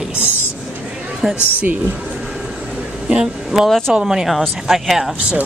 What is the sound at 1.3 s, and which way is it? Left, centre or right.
Speech, left.